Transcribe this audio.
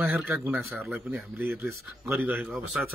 उहाँहरूका गुनासाहरूलाई पनि हामीले एड्रेस गरिरहेको अवस्था छ।